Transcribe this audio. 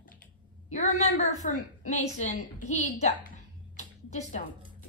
You remember from Mason, he just don't.